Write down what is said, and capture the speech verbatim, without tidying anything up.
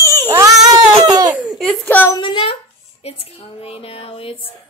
Ah! It's coming out. It's coming out. It's